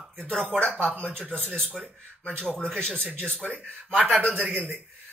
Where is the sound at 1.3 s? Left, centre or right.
Centre.